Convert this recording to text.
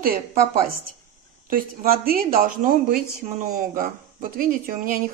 Попасть. То есть воды должно быть много. Вот видите, у меня не